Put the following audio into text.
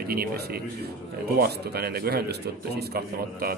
Inimesi tuvastada, nendega ühendust võtta, siis kahtlemata.